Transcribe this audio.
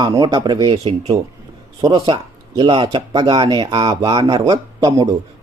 నోట ప్రవేశించు. సురస ఇలా చెప్పగానే ఆ వానరోత్తముడు